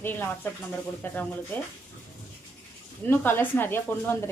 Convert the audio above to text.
ஸ்க்ரீனில் WhatsApp number கொடுத்துட்றேன் உங்களுக்கு. இன்னும் கலர்ஸ் நிறையா கொண்டு வந்துடுறேன்.